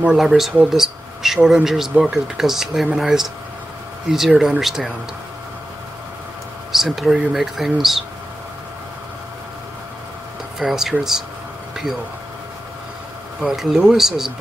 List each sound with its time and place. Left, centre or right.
0.0 s speech: centre
4.3 s speech: centre
6.7 s speech: centre
10.6 s speech: centre
11.7 s a sound: centre
13.4 s speech: centre